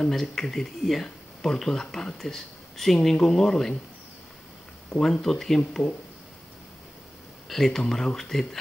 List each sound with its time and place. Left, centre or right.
0.1 s speech: centre
4.9 s speech: centre
5.2 s speech: centre
7.4 s speech: centre